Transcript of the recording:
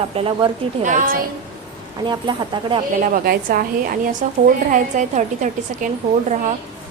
आपल्याला वरती ठेवायचं आहे आणि आपल्या हाताकडे आपल्याला बघायचं आहे आणि असं होल्ड राहायचं आहे. 30-30 सेकंड होल्ड राहा.